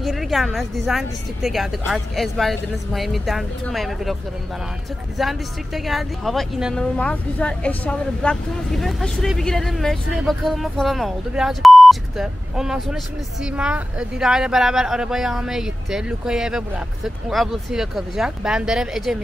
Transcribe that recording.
Gelir gelmez Design District'e geldik. Artık ezberlediniz Miami'den, bütün Miami vloglarımdan artık. Design District'e geldik. Hava inanılmaz güzel. Eşyaları bıraktığımız gibi ha şuraya bir girelim mi, şuraya bakalım mı falan oldu. Birazcık çıktı. Ondan sonra şimdi Sima Dila ile beraber arabayı almaya gitti. Luka'yı eve bıraktık. O ablasıyla kalacak. Ben Derev Ecem'i.